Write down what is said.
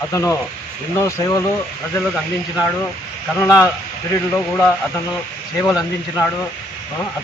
అతను ఎన్నో సేవలు ప్రజలకు అందించినాడు. కరోనా పీరియడ్లో కూడా అతను సేవలు అందించినాడు.